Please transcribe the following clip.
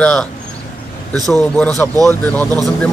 Esos buenos aportes. Nosotros nos sentimos.